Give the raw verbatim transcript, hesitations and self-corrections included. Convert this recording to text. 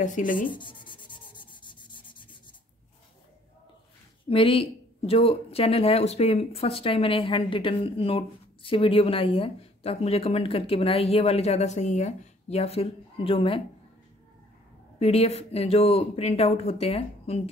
कैसी लगी। मेरी जो चैनल है उस पर फर्स्ट टाइम मैंने hand written note से वीडियो बनाई है, तो आप मुझे कमेंट करके बनाए ये वाले ज़्यादा सही है या फिर जो मैं P D F जो प्रिंट आउट होते हैं उन।